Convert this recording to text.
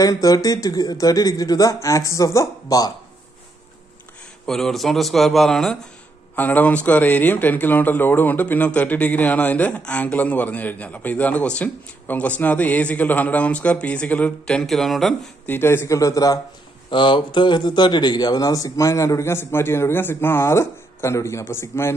30 degree to the axis of the bar. ഒരു horizontal square bar ആണ്, 100 mm square ഏരിയയും 10 kilometre ലോഡും ഉണ്ട്. പിന്നെ 30 ഡിഗ്രിയാണ് അതിന്റെ ആംഗിൾ എന്ന് പറഞ്ഞു കഴിഞ്ഞാൽ. അപ്പൊ ഇതാണ് ക്വസ്റ്റ്യൻ. അപ്പം ക്വസ്റ്റിനകത്ത് A is equal to 100 mm square, P is equal to 10 kilonewton, theta is equal to എത്ര? 30 ഡിഗ്രി. അപ്പൊ നമ്മൾ സിഗ്മ കണ്ടുപിടിക്കാം, സിഗ്മ ടി കണ്ടുപിടിക്കാം, സിഗ്മ ആർ കണ്ടുപിടിക്കണം. അപ്പൊ സിഗ്മ.